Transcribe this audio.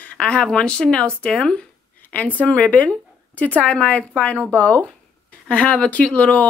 I have one chenille stem and some ribbon to tie my final bow. I have a cute little